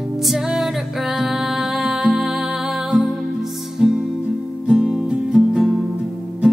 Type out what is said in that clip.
Turn around.